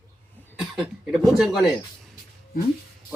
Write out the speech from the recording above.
এটা বুনছেন কনে? হুম?